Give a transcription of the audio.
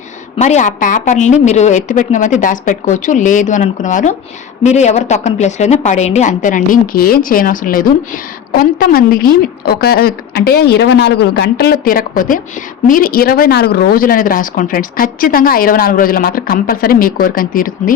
మరి ఆ పేపర్ని మీరు ఎత్తిపెట్టిన దాచిపెట్టుకోవచ్చు. లేదు అని అనుకున్నవారు మీరు ఎవరు తొక్కని ప్లేస్లోనే పడేయండి, అంతేనండి, ఇంకేం చేయనవసరం లేదు. కొంతమందికి అంటే 24 గంటల్లో తీరకపోతే మీరు 24 రోజులు అనేది రాసుకోండి ఫ్రెండ్స్. ఖచ్చితంగా 24 రోజులు మాత్రం కంపల్సరీ మీ కోరికను తీరుతుంది.